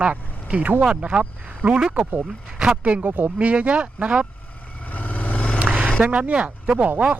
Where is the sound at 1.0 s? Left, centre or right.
Right.